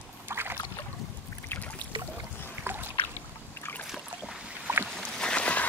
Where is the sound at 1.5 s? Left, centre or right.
Left.